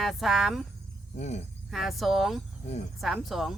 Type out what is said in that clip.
53 52 32.